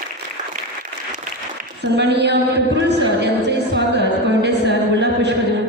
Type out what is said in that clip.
सन्माननीय पिपरुल सर यांचंही स्वागत कोंडे सर गुलाबपुष्प देऊन.